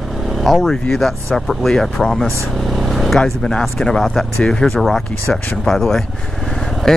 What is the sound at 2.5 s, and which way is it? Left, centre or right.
Vehicle, centre.